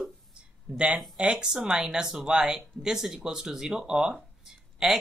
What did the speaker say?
Then x minus y, this is equals to 0, or x।